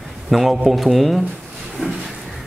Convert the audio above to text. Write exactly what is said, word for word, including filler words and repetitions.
Não é o ponto um.